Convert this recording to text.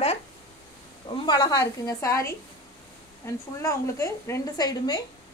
ரொம்ப அழகாக இருக்குங்க சாரி. அண்ட் ஃபுல்லாக உங்களுக்கு ரெண்டு சைடுமே.